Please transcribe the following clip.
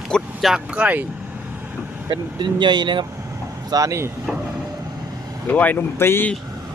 ขุดจากใกล้ เป็นดินใหญ่นะครับ ซานี่ หรือว่าไอ้หนุ่มตี